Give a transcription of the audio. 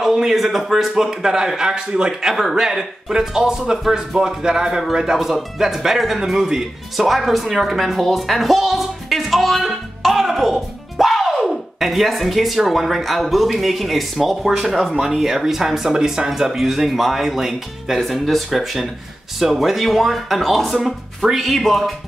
Only is it the first book that I've actually ever read, but it's also the first book that I've ever read that's better than the movie. So I personally recommend Holes, and Holes is on Audible! Woo! And yes, in case you're wondering, I will be making a small portion of money every time somebody signs up using my link that is in the description. So whether you want an awesome free ebook